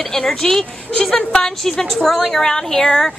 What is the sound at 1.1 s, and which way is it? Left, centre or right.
Speech, centre.